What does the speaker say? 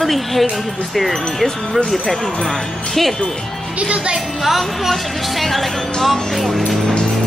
Really hate when people stare at me. It's really a pet peeve of mine. Can't do it. Because like long horns, like you're saying, are like a long horn.